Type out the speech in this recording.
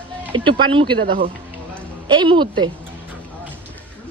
একটু পানি মুখে দেখো এই মুহূর্তে।